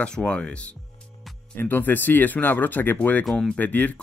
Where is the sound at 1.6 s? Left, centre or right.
Left.